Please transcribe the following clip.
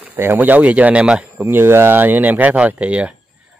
Thì không có giấu gì cho anh em ơi, cũng như những anh em khác thôi. Thì.